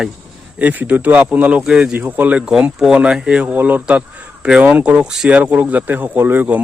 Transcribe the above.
এই ভিডিঅ'টো আপোনালোকে যিসকলে গম পোৱা নাই, সেইসকলৰ তাত প্ৰেৰণ কৰক, শ্বেয়াৰ কৰক, যাতে সকলোৱে গম।